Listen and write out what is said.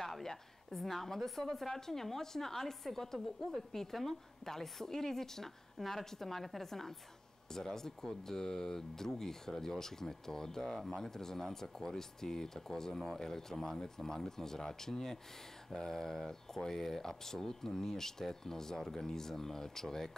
Zdravlja. Znamo da su ova zračenja moćna, ali se gotovo uvek pitamo da li su i rizična, naročito magnetna rezonanca. Za razliku od drugih radioloških metoda, magnetna rezonanca koristi takozvano elektromagnetno magnetno zračenje koje apsolutno nije štetno za organizam čoveka.